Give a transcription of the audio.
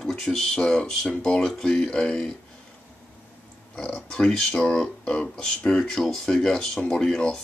Which is symbolically a priest or a spiritual figure, somebody in